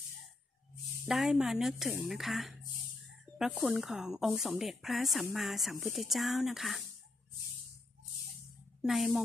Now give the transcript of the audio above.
ได้มานึกถึงนะคะ พระคุณขององค์สมเด็จพระสัมมาสัมพุทธเจ้านะคะ ในมง